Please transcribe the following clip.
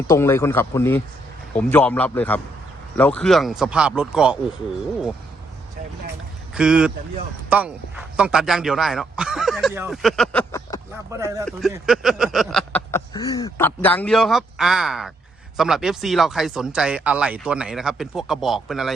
ตรงเลยคนขับคนนี้ ผมยอมรับเลยครับ แล้วเครื่องสภาพรถก็โอ้โห ใช้ไม่ได้นะ คือ อย่างเดียว ต้องตัดอย่างเดียวได้เนาะ ตัดอย่างเดียว รับไม่ได้แล้วตัวนี้ ตัดอย่างเดียวครับ สำหรับ FC เราใครสนใจอะไหล่ตัวไหนนะครับ เป็นพวกกระบอกเป็นอะไร